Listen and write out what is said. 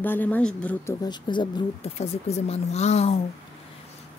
Trabalho é mais bruto, eu gosto de coisa bruta, fazer coisa manual.